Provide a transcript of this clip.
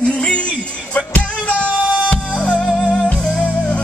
Me forever.